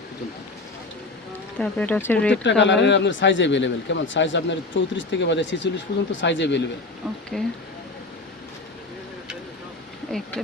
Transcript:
পর্যন্ত। তারপর এটা হচ্ছে রেড কালার। প্রত্যেকটা কালারের আপনার সাইজ অ্যাভেলেবেল, কেমন? সাইজ আপনার 34 থেকে বাজে 46 পর্যন্ত সাইজ অ্যাভেলেবেল। ওকে, একটা।